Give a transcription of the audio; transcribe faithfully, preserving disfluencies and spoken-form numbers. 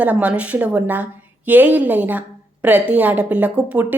మనుష్యులు ఉన్న ఏ ఇల్లైనా ప్రతి ఆడపిల్లకు పుట్టి.